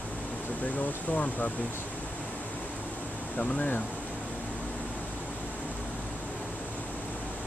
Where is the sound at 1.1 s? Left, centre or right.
Left.